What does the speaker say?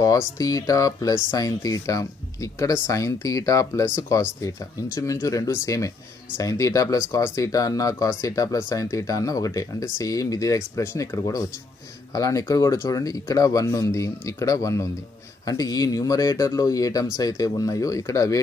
Cos theta plus sine theta, ఇక్కడ sine theta plus cos theta, ఇంచుమించు రెండు సేమే. Sine theta plus cos theta అన్న, cos theta plus sine theta అన్న ఒకటే. అంటే సేమ్ ఇదే ఎక్స్ప్రెషన్ ఇక్కడ కూడా వచ్చింది. అలానే ఇక్కడ కూడా చూడండి, ఇక్కడ 1 ఉంది, ఇక్కడ 1 ఉంది. అంటే ఈ న్యూమరేటర్లో ఏ టర్మ్స్ అయితే ఉన్నాయో ఇక్కడ అవే.